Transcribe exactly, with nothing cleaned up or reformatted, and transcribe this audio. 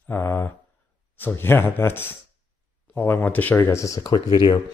Uh, so yeah, that's all I want to show you guys. Just a quick video.